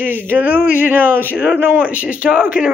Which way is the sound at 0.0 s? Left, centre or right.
Right.